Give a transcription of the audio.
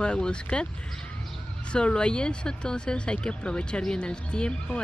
A buscar. Solo hay eso, entonces hay que aprovechar bien el tiempo.